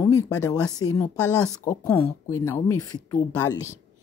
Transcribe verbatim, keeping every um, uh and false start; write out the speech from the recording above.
Naomi padà wá sí inú palace kọ́kàn Queen Naomi fi tó balẹ̀.